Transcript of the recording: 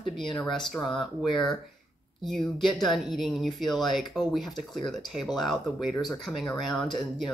To be in a restaurant where you get done eating and you feel like, oh, we have to clear the table out. The waiters are coming around and,